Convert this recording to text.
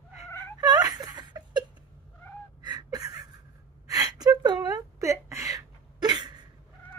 ちょっと待って。